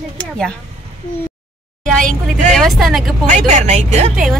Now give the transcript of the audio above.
ಯಾ ಯಾ ಎಂಕುಲಿತ ದೇವಸ್ಥಾನಕ್ಕೆ ಪೋದು.